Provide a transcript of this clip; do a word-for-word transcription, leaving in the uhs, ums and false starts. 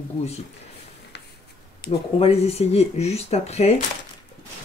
Goût aussi. Donc on va les essayer juste après.